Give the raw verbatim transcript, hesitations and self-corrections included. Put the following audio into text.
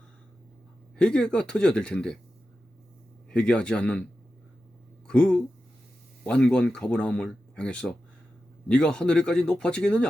회개가 터져야 될 텐데 회개하지 않는 그 완고한 가버나움을 향해서 네가 하늘에까지 높아지겠느냐?